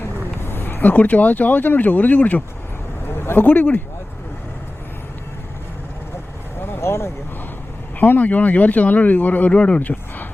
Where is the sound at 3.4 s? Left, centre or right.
Left.